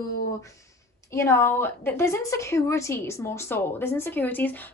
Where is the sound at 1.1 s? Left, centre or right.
Centre.